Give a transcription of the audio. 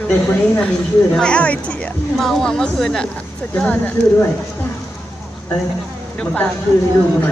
เด็กคนนี้นะมีชื่อแล้ว ไม่เอาอีกทีอะเมาอ่ะเมื่อคืนอ่ะ สุดยอดอ่ะ ชื่อด้วย เอ้ยมาตั้งชื่อให้ลูกหน่อย